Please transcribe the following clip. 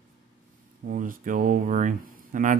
We'll just go over him. And I